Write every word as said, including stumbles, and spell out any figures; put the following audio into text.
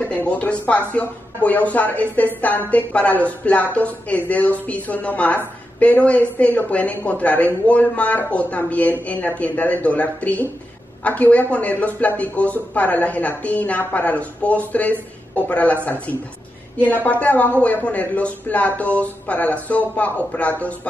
Tengo otro espacio, voy a usar este estante para los platos, es de dos pisos nomás, pero este lo pueden encontrar en Walmart o también en la tienda del Dollar Tree. Aquí voy a poner los platicos para la gelatina, para los postres o para las salsitas. Y en la parte de abajo voy a poner los platos para la sopa o platos